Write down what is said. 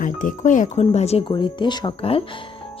আর দেখো এখন বাজে গড়িতে সকাল।